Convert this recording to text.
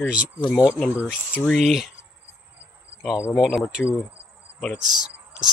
Here's remote number 3. Well, remote number 2, but it's the